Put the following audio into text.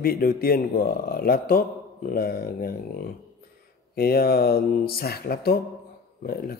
Bị đầu tiên của laptop là cái sạc laptop. Đấy, là.